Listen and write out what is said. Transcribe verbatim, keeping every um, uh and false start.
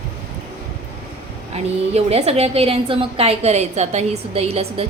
आणि एवढ्या सगळ्या कैऱ्यांचं मग काय करायचं आता? ही सुद्धा, हिला सुद्धा.